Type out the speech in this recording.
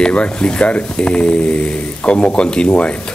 Va a explicar cómo continúa esto.